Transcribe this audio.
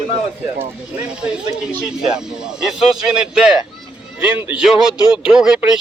Починалося, ним це і закінчиться. Ісус, Він іде. Він його другий прихід.